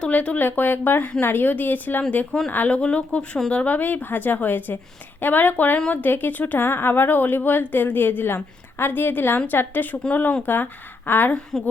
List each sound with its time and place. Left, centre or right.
0.1 s speech: left
0.3 s speech: left
11.5 s speech: centre